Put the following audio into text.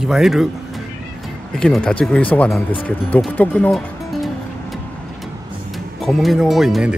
いわゆる駅の立ち食いそばなんですけど、独特の小麦の多い麺で。